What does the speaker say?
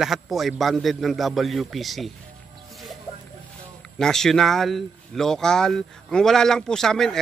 Lahat po ay banded ng WPC. National, local. Ang wala lang po sa amin,